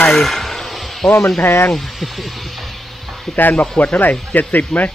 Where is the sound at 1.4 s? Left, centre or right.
Left.